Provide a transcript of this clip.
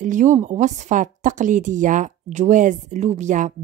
اليوم وصفة تقليدية جواز لوبيا.